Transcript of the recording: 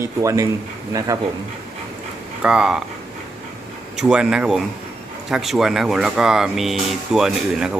มีตัวหนึ่งนะครับผม ก็ ชวนนะครับผม ชักชวนนะครับผมแล้วก็มีตัวอื่นๆนะครับ